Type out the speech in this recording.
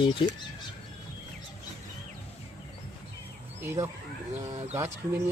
নিয়েছি। এইরকম গাছ কিনে নিয়ে।